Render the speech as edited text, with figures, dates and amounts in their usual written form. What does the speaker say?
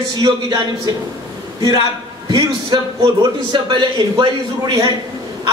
CEO की जानिब से, फिर उससे वो नोटिस से पहले इंक्वायरी ज़रूरी है।